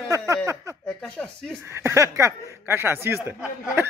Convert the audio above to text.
É cachacista. Cachacista.